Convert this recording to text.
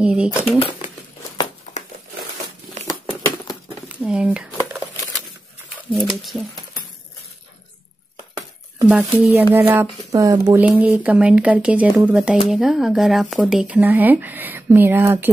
ये देखिए एंड ये देखिए। बाकी अगर आप बोलेंगे कमेंट करके ज़रूर बताइएगा अगर आपको देखना है मेरा।